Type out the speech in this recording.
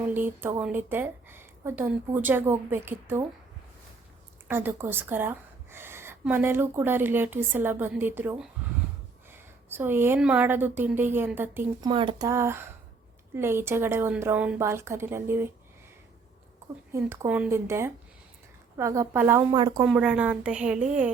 Leave ತೊಗೊಂಡಿದ್ದೆ. ಇವತ್ತೊಂದು ಪೂಜೆಗೆ ಹೋಗಬೇಕಿತ್ತು, ಅದಕ್ಕೋಸ್ಕರ. ಮನೇಲೂ ಕೂಡ ರಿಲೇಟಿವ್ಸ್ ಎಲ್ಲ ಬಂದಿದ್ದರು. ಸೊ ಏನು ಮಾಡೋದು ತಿಂಡಿಗೆ ಅಂತ ಥಿಂಕ್ ಮಾಡ್ತಾ ಇಲ್ಲೇ ಈಚೆಗಡೆ ಒಂದು ರೌಂಡ್ ಬಾಲ್ಕನಿನಲ್ಲಿ ನಿಂತ್ಕೊಂಡಿದ್ದೆ. ಆವಾಗ ಪಲಾವ್ ಮಾಡ್ಕೊಂಬಿಡೋಣ ಅಂತ ಹೇಳಿ.